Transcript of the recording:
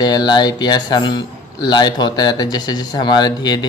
Light या sun light होता रहता है। जैसे जैसे हमारे धीरे धीरे।